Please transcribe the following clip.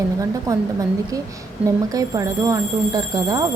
ఎందుకంటే కొంతమందికి నిమ్మకాయ పడదు అంటూ ఉంటారు కదా.